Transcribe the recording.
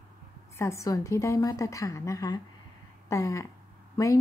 สัดส่วนที่ได้มาตรฐานนะคะ แต่ไม่